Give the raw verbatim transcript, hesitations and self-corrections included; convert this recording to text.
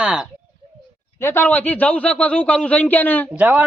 લે તાર ઓયથી જવું છે પછી શું કરવું છે એમ કે ને? જવાનું.